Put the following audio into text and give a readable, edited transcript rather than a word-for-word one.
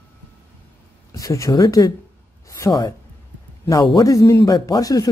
Saturated soil. Now what is meant by partially